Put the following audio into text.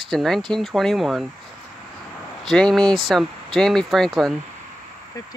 In 1921, Jamie Franklin.